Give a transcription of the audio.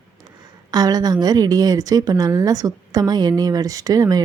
அவ்வளோதாங்க, ரெடி ஆயிடுச்சு. இப்போ நல்லா சுத்தமாக எண்ணெயை வடிச்சிட்டு நம்ம.